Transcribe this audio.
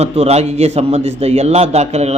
ಮತ್ತು ರಾಗಿಗೆ ಸಂಬಂಧಿಸಿದ ಎಲ್ಲ ದಾಖಲೆಗಳ.